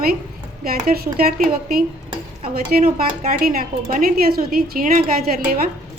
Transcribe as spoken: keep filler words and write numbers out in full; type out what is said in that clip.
ગાજર સુધારતી વખતે આ વચ્ચેનો ભાગ કાઢી નાખો. બને ત્યાં સુધી ઝીણા ગાજર લેવા.